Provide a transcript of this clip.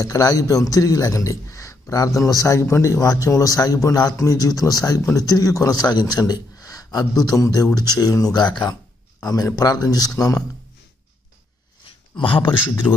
ఎక్కడ ఆగిపోయాం తిరిగి లేకండి. ప్రార్థనలో సాగిపోండి, వాక్యంలో సాగిపోండి, ఆత్మీయ జీవితంలో సాగిపోండి, తిరిగి కొనసాగించండి. అద్భుతం దేవుడు చేయునుగాక. ఆమేన్. ప్రార్థన చేసుకుందామా? మహాపరిశుద్ధుడు.